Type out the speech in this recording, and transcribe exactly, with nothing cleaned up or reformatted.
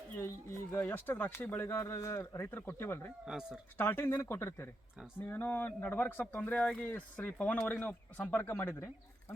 ಈ- ಈಗ ಎಷ್ಟು ದ್ರಾಕ್ಷಿ ಬೆಳೆಗಾರ ರೈತರು ಕೊಟ್ಟಿವಲ್ರಿ? ಹಾಂ ಸರ್. ಸ್ಟಾರ್ಟಿಂಗ್ ದಿನ ಕೊಟ್ಟಿರ್ತೀರಿ. ಹಾಂ. ನೀವೇನೋ ನಡ್ಬರ್ಕ್ ಸ್ವಲ್ಪ ತೊಂದರೆ ಆಗಿ ಶ್ರೀ ಪವನ್ ಅವ್ರಿಗೆ ನೀವು ಸಂಪರ್ಕ ಮಾಡಿದ್ರಿ.